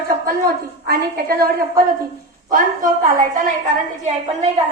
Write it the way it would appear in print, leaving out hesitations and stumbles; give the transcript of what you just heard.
चप्पल नव्हती आणि त्याच्याजवळ चप्पल होती, पण तो घालायचा नाही, कारण त्याची आई पण नाही घालायची.